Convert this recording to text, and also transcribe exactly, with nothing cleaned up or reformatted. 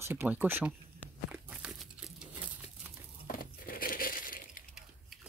C'est pour les cochons.